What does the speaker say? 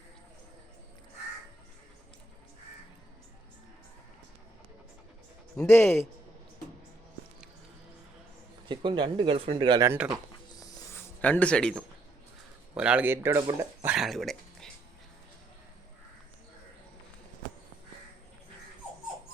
എന്തേ ചിക്കുൻ രണ്ട് ഗേൾ ഫ്രണ്ടുകളാണ്, രണ്ടെണ്ണം, രണ്ട് സൈഡിൽ നിന്നും. ഒരാൾ ഗേറ്റോടൊപ്പമുണ്ട്, ഒരാളിവിടെ.